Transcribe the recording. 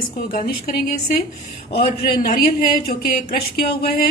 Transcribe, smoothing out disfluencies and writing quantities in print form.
इसको गार्निश करेंगे इसे। और नारियल है जो कि क्रश किया हुआ है।